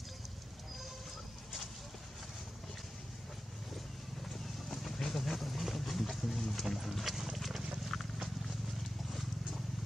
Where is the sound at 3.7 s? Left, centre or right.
Centre.